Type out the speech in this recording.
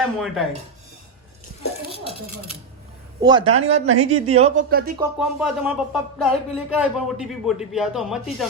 Monetise. વધારની વાત નહીં જીતી. હવે કોક કતી કોક કોમ પર તો મારા પપ્પા ડાયરેક્ટ પેલી કરાય, પણ ઓટીપી બોટીપી આવે તો મતી.